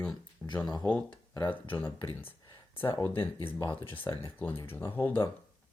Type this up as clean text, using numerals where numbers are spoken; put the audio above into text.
Джона Голд Red Jonaprince. Це один із багаточисельних клонів Джона Голда.